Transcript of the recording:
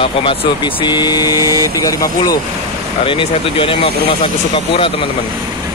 Komatsu PC 350. Hari ini saya tujuannya mau ke Rumah Sakit Sukapura, teman-teman.